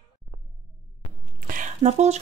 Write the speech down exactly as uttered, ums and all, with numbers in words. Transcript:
На полочках.